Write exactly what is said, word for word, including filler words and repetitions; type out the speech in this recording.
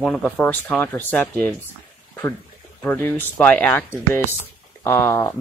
One of the first contraceptives pro- produced by activist uh,